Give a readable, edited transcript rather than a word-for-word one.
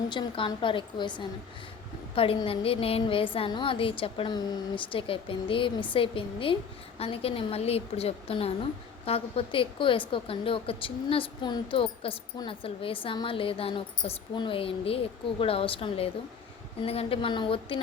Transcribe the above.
కొంచెం కార్న్ఫ్లవర్ ఎక్కువ వేసాను, పడిందండి. నేను వేసాను, అది చెప్పడం మిస్టేక్ అయిపోయింది, మిస్ అయిపోయింది. అందుకే నేను మళ్ళీ ఇప్పుడు చెప్తున్నాను. కాకపోతే ఎక్కువ వేసుకోకండి, ఒక చిన్న స్పూన్తో ఒక్క స్పూన్ అసలు వేసామా లేదా అని ఒక్క స్పూన్ వేయండి, ఎక్కువ కూడా అవసరం లేదు. ఎందుకంటే మనం ఒత్తిన.